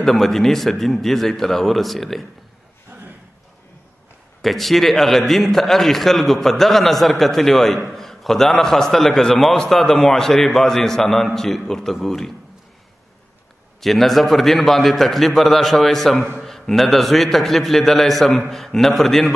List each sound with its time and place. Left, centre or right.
0.0 s a man's voice: centre
2.9 s a sound: right
4.4 s a man's voice: centre
13.7 s a man's voice: centre